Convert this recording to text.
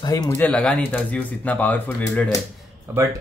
भाई मुझे लगा नहीं था ज़्यूस इतना पावरफुल बेब्लेड है, बट।